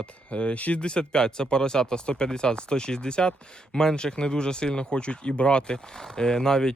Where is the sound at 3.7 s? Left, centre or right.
Centre.